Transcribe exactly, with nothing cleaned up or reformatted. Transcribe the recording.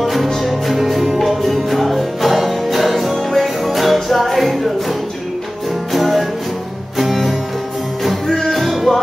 นฉันที่วนผ่านไปแต่ทำไมหัวใจเธอจึงผูกพัน หรือว่า